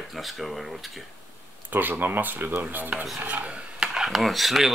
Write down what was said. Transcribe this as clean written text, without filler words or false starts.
На сковородке. Тоже на масле, да? На масле, да. Вот, слил.